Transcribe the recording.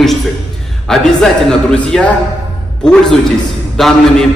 Мышцы. Обязательно, друзья, пользуйтесь данными.